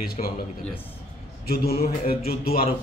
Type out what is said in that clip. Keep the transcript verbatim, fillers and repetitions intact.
का मामला भी था। यस। जो दोनों है, जो दो आरोपी।